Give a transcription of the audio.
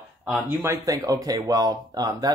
You might think, okay, well,